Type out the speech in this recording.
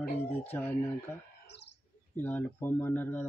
ఇది తెచ్చి ఆడినాక ఇక వాళ్ళు పొమ్మన్నారు కదా.